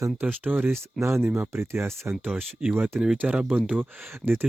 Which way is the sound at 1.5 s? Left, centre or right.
Right.